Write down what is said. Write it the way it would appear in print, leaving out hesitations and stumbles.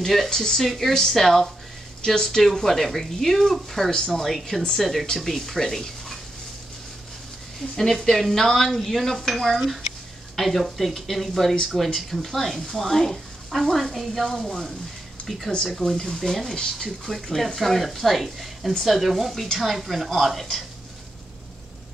Do it to suit yourself. Just do whatever you personally consider to be pretty. And if they're non-uniform, I don't think anybody's going to complain. Why? Ooh, I want a yellow one. Because they're going to vanish too quickly from the plate. And so there won't be time for an audit.